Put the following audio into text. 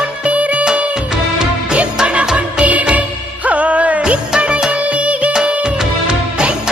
ಹೊಂಟೀರೆ? ದಿಬ್ಬಣ ಹೊಂಟೀವೆ. Hi. ದಿಬ್ಬಣ ಎಲ್ಲಿಗೆ?